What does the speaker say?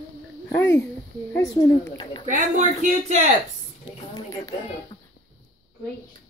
Hi. Hi, sweetie. Grab more Q-tips. They can only get better. Great.